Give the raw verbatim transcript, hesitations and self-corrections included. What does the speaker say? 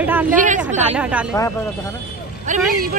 हटा ले हटा ले हटा ले। अरे मैं।